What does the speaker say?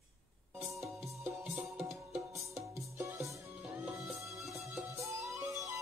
(no speech)